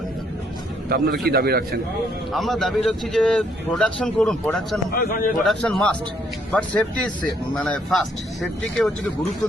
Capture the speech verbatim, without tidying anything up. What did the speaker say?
তা আপনারা কি দাবি রাখছেন? আমরা দাবি রাখছি যে প্রোডাকশন করুন, production production must, but safety মানে ফার্স্ট। সেফটিকে হচ্ছে কি গুরুত্ব।